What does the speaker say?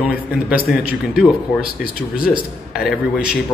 And the best thing that you can do, of course, is to resist at every way, shape, or